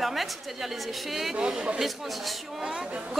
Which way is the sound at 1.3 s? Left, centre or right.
Centre.